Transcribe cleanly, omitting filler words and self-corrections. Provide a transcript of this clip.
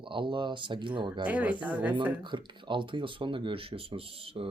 Allah Sagilova galiba, değil mi? Evet, Alla Ondan 46 yıl sonra görüşüyorsunuz.